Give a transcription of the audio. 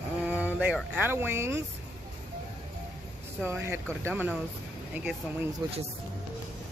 They are out of wings. So I had to go to Domino's and get some wings, which is